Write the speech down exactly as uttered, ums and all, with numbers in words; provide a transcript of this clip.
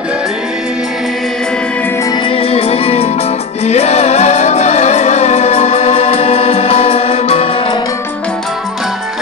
ياما.